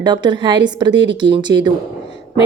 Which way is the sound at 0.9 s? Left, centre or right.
Right.